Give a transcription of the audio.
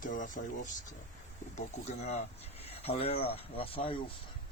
Rafajowska, u boku generała Hallera, Rafajów.